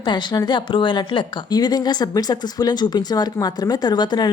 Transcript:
Pension అనేది approve అయినట్లు లెక్క. ఈ విధంగా సబ్మిట్ సక్సెస్ఫుల్ అని చూపించిన వారికి మాత్రమే తరువాత నెల.